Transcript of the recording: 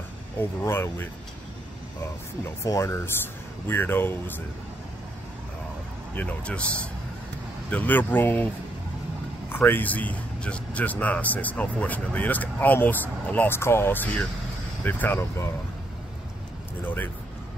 Overrun with, you know, foreigners, weirdos, and, you know, just the liberal, crazy, just nonsense, unfortunately. And it's almost a lost cause here. They've kind of, you know, they've